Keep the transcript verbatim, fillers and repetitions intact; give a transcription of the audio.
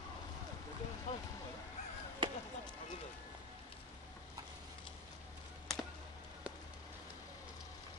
사람 죽은 거 아니야?